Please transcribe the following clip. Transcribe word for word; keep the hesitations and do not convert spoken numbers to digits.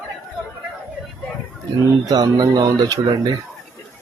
ఎంత అందంగా ఉందో చూడండి.